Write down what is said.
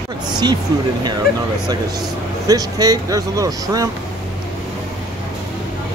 Seafood in here, I've noticed, like a fish cake. There's a little shrimp.